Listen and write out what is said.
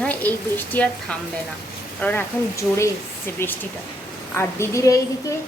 এই বৃষ্টি আর থামবে না, কারণ এখন জোরে এসছে বৃষ্টিটা। আর দিদির এইদিকে।